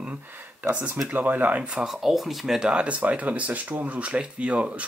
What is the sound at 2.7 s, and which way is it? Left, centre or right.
Speech, right.